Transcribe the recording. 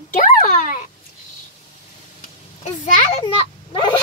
God! Is that enough?